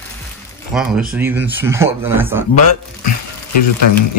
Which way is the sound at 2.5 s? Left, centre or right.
Left.